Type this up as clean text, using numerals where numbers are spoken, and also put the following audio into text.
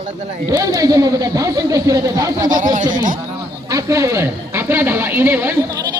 2 धावांच्या मोबदल्यात धावसंख्या स्थिर होते. धावसंख्या पोहोचते 11 वर, 11 धावा, 11.